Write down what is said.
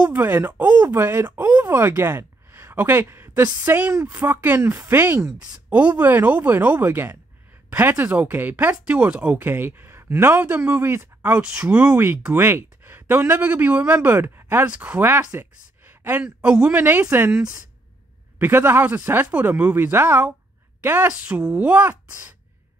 Over and over and over again. Okay? The same fucking things over and over and over again. Pets is okay. Pets 2 is okay. None of the movies are truly great. They're never going to be remembered as classics. And Illuminations, because of how successful the movies are, guess what?